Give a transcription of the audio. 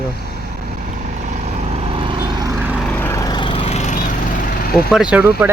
ઉપર ચડવું પડે.